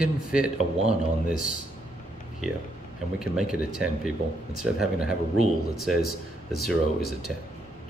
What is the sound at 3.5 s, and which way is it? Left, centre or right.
Speech, centre.